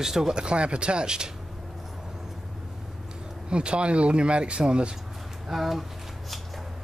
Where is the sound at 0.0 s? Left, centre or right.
Centre.